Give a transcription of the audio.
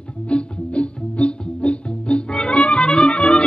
(no speech)